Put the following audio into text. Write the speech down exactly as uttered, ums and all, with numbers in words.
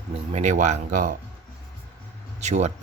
หนึ่งไม่ได้วางก็ ชวด